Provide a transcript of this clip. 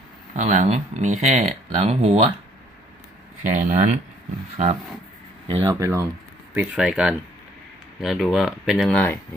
ข้างหลังมีแค่หลังหัว แค่นั้นนะครับ เดี๋ยวเราไปลองปิดไฟกัน แล้วดูว่าเป็นยังไง